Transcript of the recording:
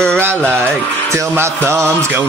I like till my thumbs go.